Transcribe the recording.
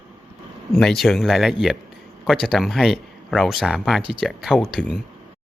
ในเชิงรายละเอียดก็จะทำให้เราสามารถที่จะเข้าถึง